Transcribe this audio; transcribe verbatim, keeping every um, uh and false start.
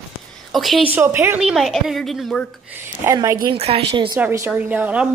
Okay, so apparently my editor didn't work and my game crashed and it's not restarting now, and I'm